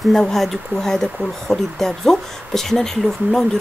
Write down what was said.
نستناو هادوك وهذاك والآخر يدابزو باش حنا نحلو فمنا ونديرو.